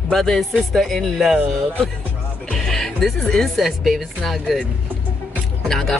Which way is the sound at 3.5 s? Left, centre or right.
Centre.